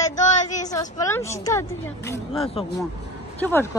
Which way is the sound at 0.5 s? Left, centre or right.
Centre.